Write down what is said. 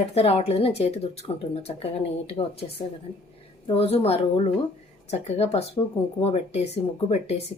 పెడితే రావట్లేదు, నేను చేతి తుడుచుకుంటున్నా. చక్కగా నీట్గా వచ్చేస్తుంది కదండి. రోజు మా రోలు చక్కగా పసుపు కుంకుమ పెట్టేసి ముగ్గు పెట్టేసి.